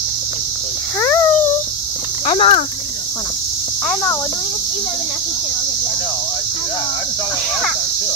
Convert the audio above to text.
Hi. Emma. Hold on. Emma, we're doing a Steve Abernathy channel video. I know, I see that. I saw that last time too.